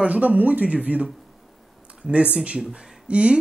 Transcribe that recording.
Ajuda muito o indivíduo nesse sentido. E